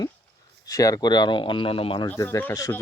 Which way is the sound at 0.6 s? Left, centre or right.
Left.